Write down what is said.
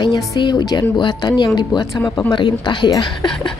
Kayaknya sih hujan buatan yang dibuat sama pemerintah ya.